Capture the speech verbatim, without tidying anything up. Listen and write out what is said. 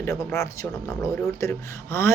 ഒപ്പം പ്രാർത്ഥിച്ചോണം. നമ്മൾ ഓരോരുത്തരും ആ.